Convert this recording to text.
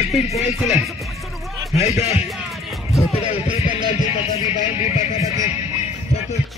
Ball ଥିଲା ହାଇଦର, ସେତେଟା ଉଠେଇ ପାରିନାହାନ୍ତି, ତଥାପି ବାଉଣ୍ଡ୍ରି ପାଖାପାଖି।